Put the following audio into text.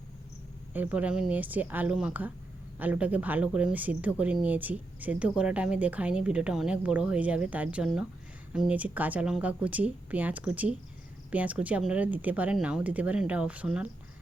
এরপর আমি নিয়ে এসেছি আলু মাখা। আলুটাকে ভালো করে আমি সিদ্ধ করে নিয়েছি। সিদ্ধ করাটা আমি দেখাইনি, ভিডিওটা অনেক বড় হয়ে যাবে তার জন্য। আমি নিয়েছি কাঁচা লঙ্কা কুচি, পেঁয়াজ কুচি। পেঁয়াজ কুচি আপনারা দিতে পারেন, নাও দিতে পারেন, এটা অপশনাল।